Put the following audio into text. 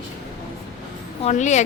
Only.